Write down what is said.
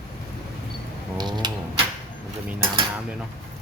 โอ้ มันจะมีน้ำด้วยเนาะ